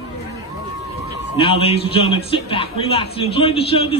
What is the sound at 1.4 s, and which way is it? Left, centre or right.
A man's voice, centre.